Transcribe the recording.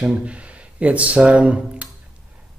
It's